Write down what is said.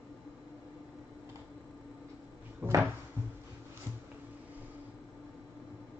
Cool.